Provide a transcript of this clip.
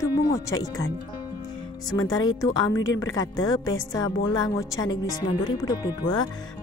Mengoca ikan. Sementara itu, Aminuddin berkata Pesta Bola Ngoca Negeri Sembilan 2022.